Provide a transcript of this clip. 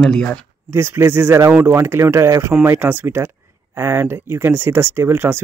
Here. This place is around 1 kilometer away from my transmitter, and you can see the stable transmitter.